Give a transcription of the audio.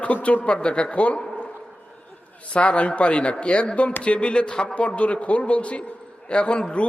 খুব চোটপাট দেখা, খোল। স্যার আমি পারি না, একদম টেবিলে থাপ্পড় ধরে খোল বলছি। এখন।